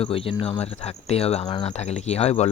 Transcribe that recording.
ওই জন্য আমার থাকতেই হবে, আমরা না থাকলে কি হয় বলো।